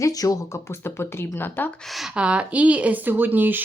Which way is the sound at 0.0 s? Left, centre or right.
Left.